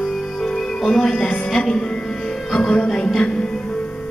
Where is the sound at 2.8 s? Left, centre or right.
Left.